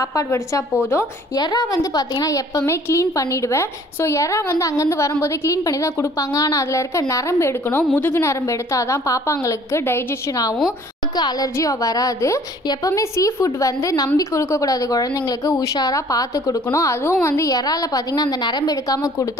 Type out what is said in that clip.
சாப்பாடு வடித்தா போதும். எறா வந்து பார்த்திங்கன்னா எப்போவுமே க்ளீன் பண்ணிவிடுவேன். ஸோ எறா வந்து அங்கேருந்து வரும்போதே க்ளீன் பண்ணி தான் கொடுப்பாங்க. ஆனால் அதில் இருக்க நரம்பு எடுக்கணும். முதுகு நரம்பு எடுத்தால் தான் பாப்பாங்களுக்கு டைஜஷன் ஆகும், அலர்ஜியும் வராது. எப்போவுமே சீ ஃபுட் வந்து நம்பி கொடுக்கக்கூடாது குழந்தைங்களுக்கு, உஷாராக பார்த்து கொடுக்கணும். அதுவும் வந்து எறால பார்த்திங்கன்னா அந்த நரம்பு எடுக்காமல் கொடுத்தா.